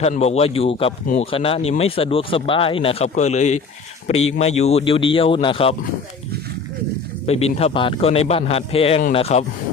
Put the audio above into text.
ท่านบอกว่าอยู่กับหมู่คณะนี่ไม่สะดวกสบายนะครับ ก็เลยปลีกมาอยู่เดียวๆนะครับ ไปบิณฑบาตก็ในบ้านหาดแพงนะครับ